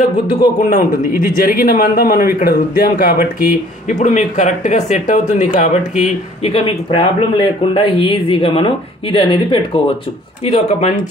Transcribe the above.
గుద్దుకోకుండా ఉంటుంది. ఇది జరిగిన మందం మనం ఇక్కడ రుద్దాం కాబట్టి ఇప్పుడు మీకు కరెక్ట్గా సెట్ అవుతుంది కాబట్టి ఇక మీకు ప్రాబ్లం లేకుండా ఈజీగా మనం ఇది అనేది పెట్టుకోవచ్చు. ఇది ఒక మంచి.